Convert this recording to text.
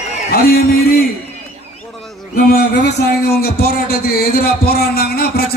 அதையும் மீறி நம்ம விவசாயிங்க உங்க போராட்டத்துக்கு எதிராக போராடினாங்கன்னா பிரச்சனை.